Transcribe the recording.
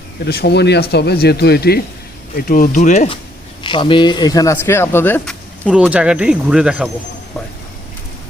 একটু সময় নিয়ে আসতে হবে, যেহেতু এটি একটু দূরে। তো আমি এখানে আজকে আপনাদের পুরো জায়গাটি ঘুরে দেখাবো। হয়।